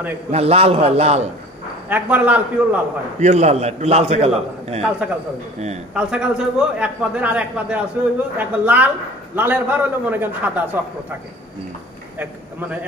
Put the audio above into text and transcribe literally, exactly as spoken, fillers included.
না লাল হয়, লাল একবার লাল, পিওর লাল হয়, পিওর লাল না, একটু লালচে কালার, হ্যাঁ কালচা কালচা হইব, কালচা কালচা হইব এক পাদের, আর এক পাদে আছে হইব একবার লাল, লালের ভার হইলো মনে করেন সাদা চক্র থাকে এক মানে।